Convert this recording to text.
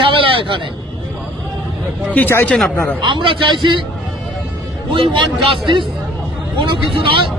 ঝামেলা এখানে। কি চাইছেন আপনারা? আমরা চাইছি, we want justice, কোনো কিছু নয়।